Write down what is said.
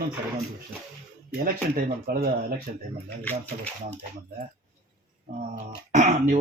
Sir, ಇನ್ನೊಂದು ವಿಷಯ. Election ಟೈಮಲ್ಲಿ, ಕಳೆದ ಎಲೆಕ್ಷನ್ ಟೈಮಲ್ಲಿ, ವಿಧಾನಸಭಾ ಚುನಾವಣೆ ಟೈಮಲ್ಲಿ ನೀವು.